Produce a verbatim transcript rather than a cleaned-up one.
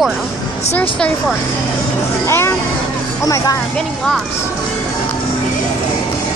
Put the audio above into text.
Series thirty-four. And, oh my god, I'm getting lost.